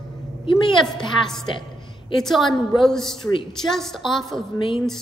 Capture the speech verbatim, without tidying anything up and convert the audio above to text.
You may have passed it. It's on Rose Street, just off of Main Street.